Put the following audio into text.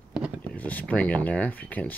There's a spring in there, if you can